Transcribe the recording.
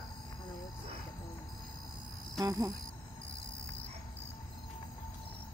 Kind of looks like it, don't it? Mm-hmm.